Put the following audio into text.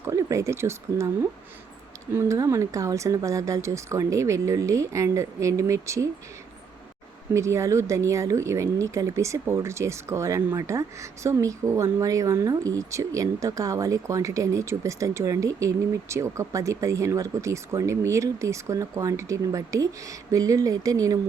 ఇప్పుడైతే చూసుకుందాము. ముందుగా మనకు కావాల్సిన పదార్థాలు చూసుకోండి. వెల్లుల్లి అండ్ ఎండుమిర్చి, మిరియాలు, ధనియాలు ఇవన్నీ కలిపేసి పౌడర్ చేసుకోవాలన్నమాట. సో మీకు 1 by 1 each ఎంత కావాలి క్వాంటిటీ అనేది చూపిస్తాను చూడండి. ఎండుమిర్చి ఒక 10-15 వరకు తీసుకోండి, మీరు తీసుకున్న క్వాంటిటీని బట్టి. వెల్లుల్లి అయితే నేను